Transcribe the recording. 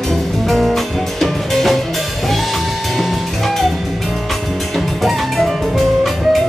(no speech)